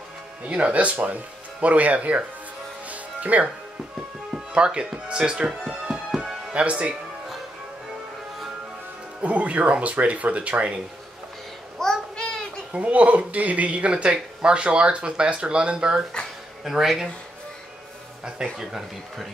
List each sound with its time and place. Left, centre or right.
0.5 s speech: right
2.9 s music: right
4.6 s speech: centre
5.5 s music: centre
6.6 s speech: right
9.2 s speech: right
11.8 s a sound: centre
12.7 s speech: right
16.6 s speech: centre
18.2 s speech: centre